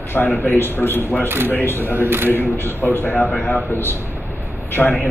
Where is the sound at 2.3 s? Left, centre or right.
Left.